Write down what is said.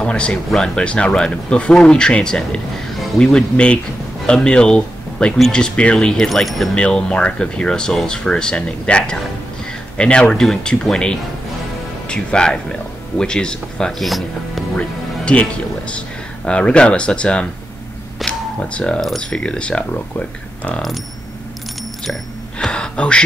Want to say run, but it's not run. Before we transcended, we would make a mill, like we just barely hit like the mill mark of Hero Souls for ascending that time. And now we're doing 2.825 mil, which is fucking ridiculous. Regardless, let's figure this out real quick. Sorry. Oh shit.